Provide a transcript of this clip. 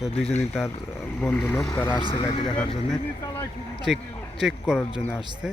তো দুইজনই তার বন্ধু লোক, তারা আসছে গাড়িটি দেখার জন্য, চেক করার জন্য আসছে।